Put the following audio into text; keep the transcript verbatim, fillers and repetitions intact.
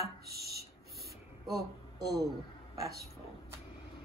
Sh, F, U, L, bashful.